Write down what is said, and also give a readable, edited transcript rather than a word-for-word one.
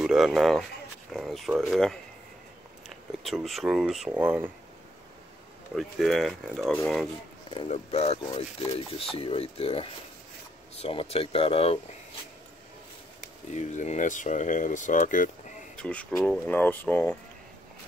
Do that now. And it's right here. The two screws, one right there, and the other one's in the back right there. You can see right there. So I'm gonna take that out using this right here, the socket, two screw, and also